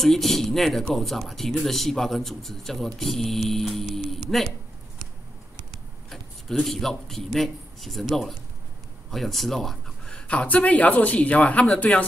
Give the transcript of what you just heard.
属于体内的构造吧，体内的细胞跟组织叫做体内，哎，不是体肉，体内写成肉了，好想吃肉啊！好，这边也要做气体交换，他们的对象。